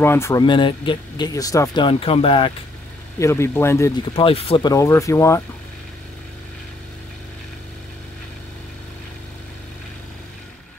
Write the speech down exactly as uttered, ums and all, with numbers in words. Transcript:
Run for a minute, get, get your stuff done, come back. It'll be blended. You could probably flip it over if you want.